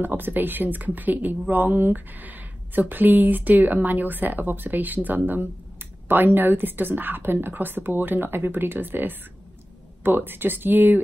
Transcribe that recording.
Observations completely wrong. So please do a manual set of observations on them. But I know this doesn't happen across the board and not everybody does this. But just you.